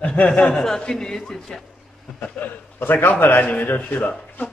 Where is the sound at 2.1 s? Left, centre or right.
Left.